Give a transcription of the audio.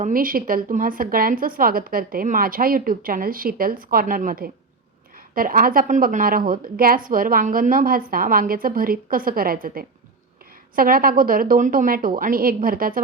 मी शीतल तुम्हा सगळ्यांचं स्वागत करते माझ्या यूट्यूब चॅनल शीतल्स कॉर्नरमध्ये. तर आज आपण बघणार आहोत गॅसवर वांगं न भाजता वांग्याचं भरीत कसं करायचं ते. सगळ्यात अगोदर 2 टोमॅटो आणि एक भरताचं.